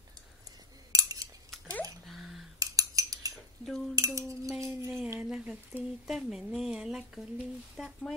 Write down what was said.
Ahora. Lulu menea la patita, menea la colita.